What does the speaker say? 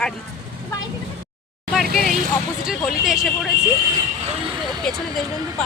বাড়ি। পার্কের এই অপোজিটের গলিতে এসে পড়েছি। এই পেছনে দেশবন্ধু।